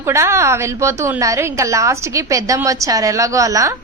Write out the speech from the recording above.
కూడా వెళ్ళిపోతూ ఉన్నారు. ఇంకా లాస్ట్ కి పెద్దమ్మ వచ్చారు ఎలాగో అలా.